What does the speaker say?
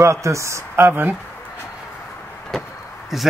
About this oven is